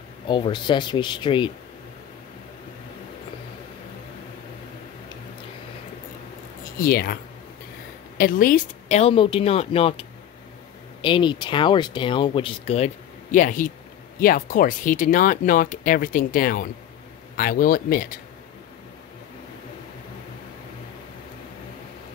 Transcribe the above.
Over Sesame Street. Yeah. At least Elmo did not knock any towers down, which is good. Yeah, of course, he did not knock everything down. I will admit.